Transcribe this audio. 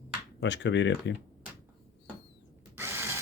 Başka bir yere yapayım.